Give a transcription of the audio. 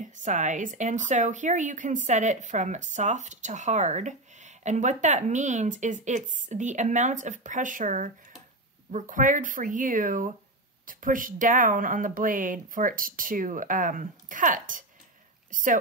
Size. And so here you can set it from soft to hard. And what that means is it's the amount of pressure required for you to push down on the blade for it to cut. So